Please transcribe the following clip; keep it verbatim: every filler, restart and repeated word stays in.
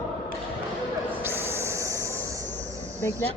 Bekle.